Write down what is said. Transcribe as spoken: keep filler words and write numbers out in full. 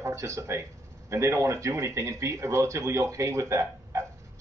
Participate, and they don't want to do anything and be relatively okay with that.